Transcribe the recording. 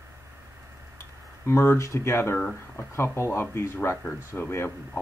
merge together a couple of these records. So we have a